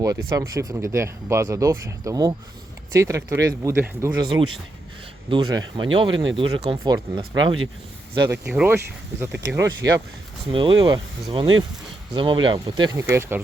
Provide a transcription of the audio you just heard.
От, і сам Шифенг іде база довше, тому цей тракторець буде дуже зручний, дуже маневрений, дуже комфортний. Насправді, за такі гроші я б сміливо дзвонив, замовляв, бо техніка, я ж кажу,